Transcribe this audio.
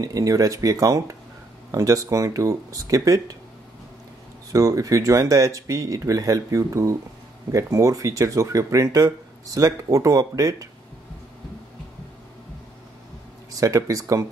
In your HP account. I'm just going to skip it. So if you join the HP, it will help you to get more features of your printer. Select auto update. Setup is complete.